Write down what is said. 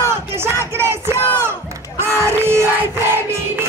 Que ya creció. ¡Arriba el feminismo!